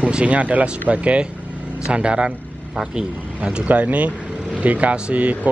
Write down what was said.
Fungsinya adalah sebagai sandaran kaki. Dan juga ini dikasih